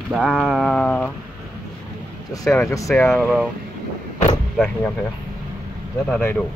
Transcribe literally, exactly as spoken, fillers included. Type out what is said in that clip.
Đã chiếc xe này chiếc xe đây anh em thấy không, rất là đầy đủ.